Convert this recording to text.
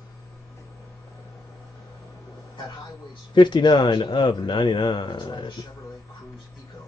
59 of 99.